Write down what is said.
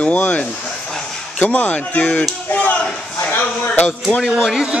One. Come on, dude. That was 21. You used to